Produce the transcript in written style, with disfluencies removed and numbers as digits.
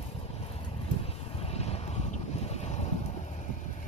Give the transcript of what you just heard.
(no speech)